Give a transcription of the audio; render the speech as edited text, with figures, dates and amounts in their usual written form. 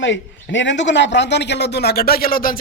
నేను ఎందుకు నా ప్రాంతానికి వెళ్ళొద్దు, నా గడ్డకి వెళ్ళొద్దు అని.